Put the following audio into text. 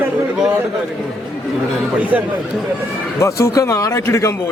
ഒരുപാട് കാര്യങ്ങളുണ്ട് പുള്ളിയുടെ കയ്യിൽ പഠിക്കാൻ. ബസൂക്ക നാടായിട്ടെടുക്കാൻ പോകും.